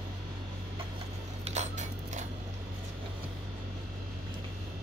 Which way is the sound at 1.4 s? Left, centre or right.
Right.